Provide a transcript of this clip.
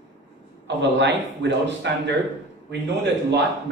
of a life without standard. We know that Lot